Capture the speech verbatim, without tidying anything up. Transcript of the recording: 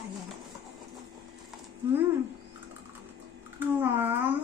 Ayan. Mmm. Mmm.